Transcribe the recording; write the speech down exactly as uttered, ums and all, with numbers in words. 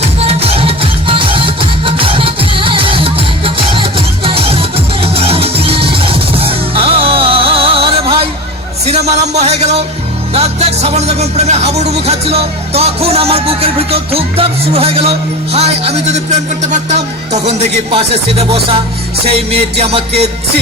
আরে ভাই, সিনেমা আরম্ভ হয়ে গেল। রাজ্জাক সাবান যখন প্রেমে হাবুডুবু খাচ্ছিল, তখন আমার বুকের ভিতর ধূপধাপ শুরু হয়ে গেল। হাই, আমি যদি প্রেম করতে পারতাম। তখন দেখি পাশে সিটে বসা সেই মেয়েটি আমাকে।